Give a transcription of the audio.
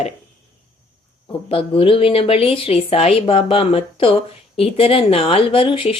ಒಬ್ಬ ಗುರುವಿನ ಬಳಿ ಶ್ರೀ ಸಾಯಿಬಾಬಾ ಮತ್ತು ಇತರ ನಾಲ್ವರು.